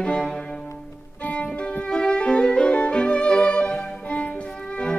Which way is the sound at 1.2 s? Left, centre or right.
Left.